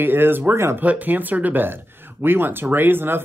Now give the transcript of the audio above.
Is we're going to put cancer to bed. We want to raise enough